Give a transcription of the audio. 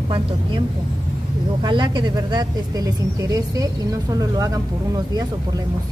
Cuánto tiempo. Y ojalá que de verdad les interese y no solo lo hagan por unos días o por la emoción.